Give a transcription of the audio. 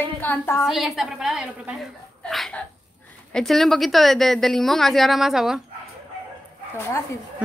Encantada. Sí, ya está preparada, ya lo preparé. Échenle un poquito de limón, así agarra más sabor. Son ácidos.